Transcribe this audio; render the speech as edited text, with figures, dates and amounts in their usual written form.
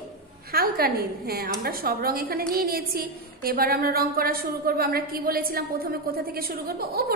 হালকা নীল। হ্যাঁ, আমরা সব রং এখানে নিয়ে নিয়েছি। এবার আমরা রং করা শুরু করব। আমরা কি বলেছিলাম, প্রথমে কোথা থেকে শুরু করব? ওপর।